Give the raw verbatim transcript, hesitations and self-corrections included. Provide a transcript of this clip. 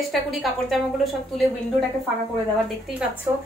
চেষ্টা করি কাপড় জামাগুলো সব তুলে উইন্ডোটাকে ফাঁকা করে দেওয়ার, দেখতেই পাচ্ছ।